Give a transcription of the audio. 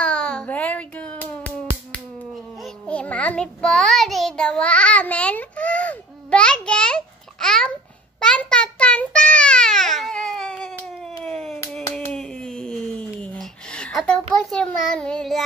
Very good. Si Mami po, dito amin. Burger and panta-tanta. Yay! Ito po si Mami.